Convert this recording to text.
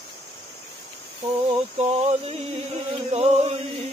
O kali.